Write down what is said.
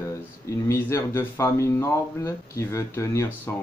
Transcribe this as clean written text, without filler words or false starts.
Une misère de famille noble qui veut tenir son.